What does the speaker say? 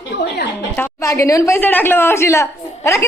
बागे नेऊन पैसे टाकलं मावशीला. राखी.